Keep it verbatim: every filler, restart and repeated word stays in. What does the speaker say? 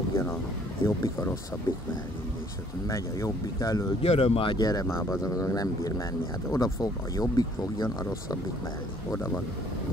Fogjon a Jobbik a rosszabbik mellé, és hát megy a Jobbik elől, gyere már, gyere már, azok nem bír menni. Hát oda fog, a Jobbik fogjon a rosszabbik mellé. Oda van.